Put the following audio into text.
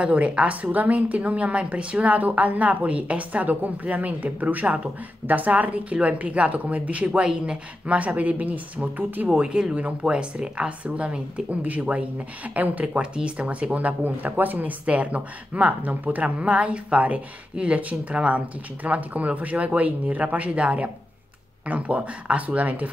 Assolutamente non mi ha mai impressionato. Al Napoli è stato completamente bruciato da Sarri, che lo ha impiegato come vice Higuain, ma sapete benissimo tutti voi che lui non può essere assolutamente un vice Higuain, è un trequartista, una seconda punta, quasi un esterno, ma non potrà mai fare il centravanti come lo faceva Higuain, il rapace d'area, non può assolutamente.